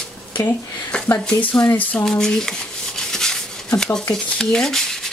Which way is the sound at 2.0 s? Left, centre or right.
Centre.